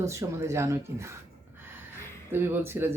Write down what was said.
সম্বন্ধে জানো কি না? তুমি বলছিলে যে।